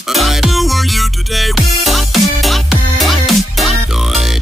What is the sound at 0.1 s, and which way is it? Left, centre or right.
Music, centre.